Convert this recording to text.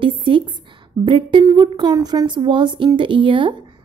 6. Bretton Woods Conference was in the year.